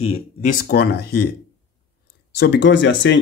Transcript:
Here, this corner here. So because you are saying